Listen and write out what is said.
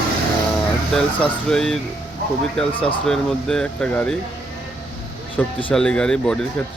তেল সাশ্রয়ীর, খুবই তেল সাশ্রয়ের মধ্যে একটা গাড়ি, শক্তিশালী গাড়ি বডির ক্ষেত্রে।